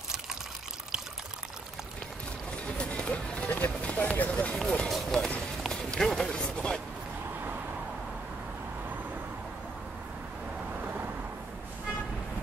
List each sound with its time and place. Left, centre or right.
2.5 s run: centre
5.6 s music: centre